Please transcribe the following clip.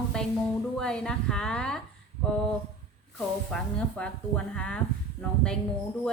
แตงโมด้วยนะคะ ก็ ขอฝากเนื้อฝากตัวนะคะน้องแตงโมด้วย